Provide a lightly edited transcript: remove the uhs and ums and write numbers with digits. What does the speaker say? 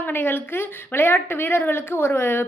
வீராங்கனைகளுக்கு, விளையாட்டு வீரர்களுக்கு ஒரு.